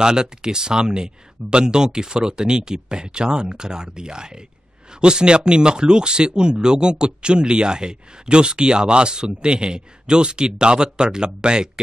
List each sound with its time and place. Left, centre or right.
0.0 s speech: centre